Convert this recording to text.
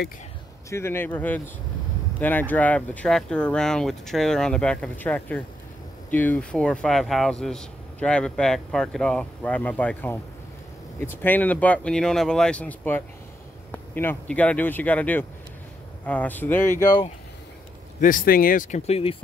To the neighborhoods, then I drive the tractor around with the trailer on the back of the tractor, do 4 or 5 houses, drive it back, park it all, ride my bike home. It's a pain in the butt when you don't have a license, but you know, you got to do what you got to do. So there you go. This thing is completely